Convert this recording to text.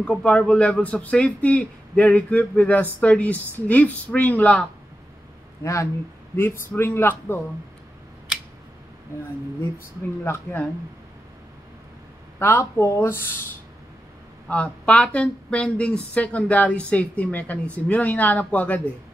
Incomparable levels of safety. They're equipped with a sturdy leaf spring lock. Yan, leaf spring lock to. Yan, leaf spring lock yan. Tapos, patent pending secondary safety mechanism. Yun ang hinahanap ko agad eh.